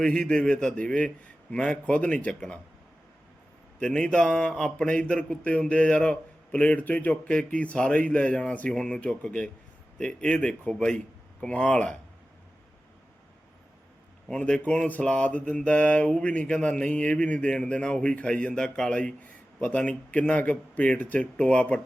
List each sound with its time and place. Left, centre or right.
0.0 s speech: centre
3.8 s speech: centre
14.3 s speech: centre